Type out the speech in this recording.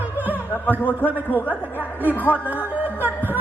เออปะโถช่วยไม่ถูกแล้วอย่างเงี้ยรีบคลอดเลย จะ